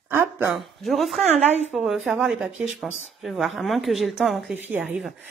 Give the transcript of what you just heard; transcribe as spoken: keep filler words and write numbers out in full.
Hop, je referai un live pour faire voir les papiers, je pense. Je vais voir, à moins que j'ai le temps avant que les filles arrivent.